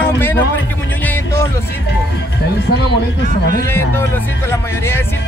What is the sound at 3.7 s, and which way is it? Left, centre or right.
Speech, centre.